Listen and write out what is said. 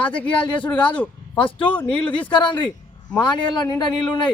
రాజకీయాలు చేసుడు కాదు, ఫస్ట్ నీళ్లు తీసుకురండి. మానేరులో నిండా నీళ్లు ఉన్నాయి.